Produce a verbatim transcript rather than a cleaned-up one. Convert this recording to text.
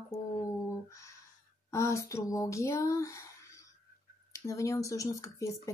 Малко астрология. Да видим всъщност какви аспекти.